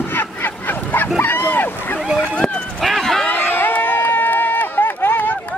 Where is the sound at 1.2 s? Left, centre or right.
Left.